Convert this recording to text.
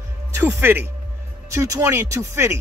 250. 220 and 250.